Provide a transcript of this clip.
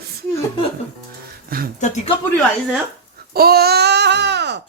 자, 디카프리오 아니세요? 오!